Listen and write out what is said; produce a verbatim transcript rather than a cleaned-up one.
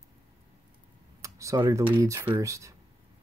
Solder the leads first.